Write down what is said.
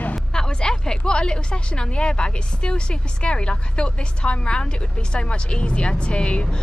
That was epic. What a little session on the airbag. It's still super scary. Like, I thought this time round it would be so much easier to